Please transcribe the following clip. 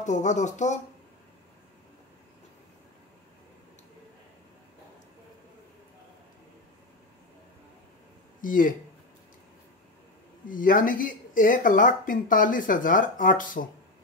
होगा दोस्तों ये, यानी कि 1,45,800।